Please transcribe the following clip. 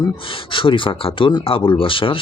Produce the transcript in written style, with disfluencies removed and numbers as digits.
Sharifa Khatun, Abul Bashar.